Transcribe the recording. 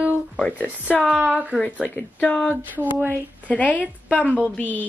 or it's a sock, or it's like a dog toy. Today it's Bumblebee.